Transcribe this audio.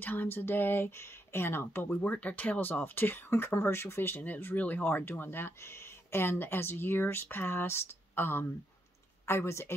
Times a day. And but we worked our tails off too in commercial fishing. It was really hard doing that. And as the years passed, I was